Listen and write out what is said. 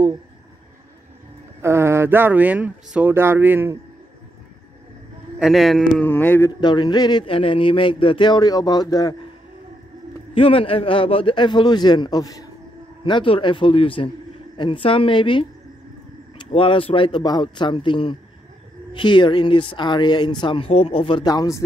Darwin. So Darwin, and then maybe Darwin read it, and then he make the theory about the human, about the evolution of nature evolution. And some maybe Wallace write about something here in this area, in some home over down.